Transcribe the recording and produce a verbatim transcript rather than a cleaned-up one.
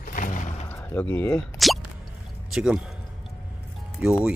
아, 여기 지금 요.